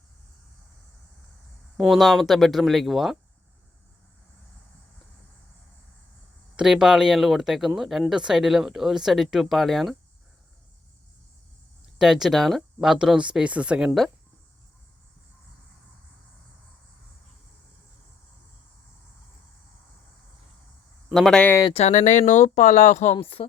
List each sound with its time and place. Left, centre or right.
1.8 s speech: centre
6.6 s speech: centre
11.9 s speech: centre
21.1 s speech: centre
21.7 s speech: left